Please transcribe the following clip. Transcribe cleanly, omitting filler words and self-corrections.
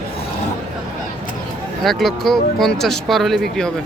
1,50,000 পার হলে বিক্রি হবে।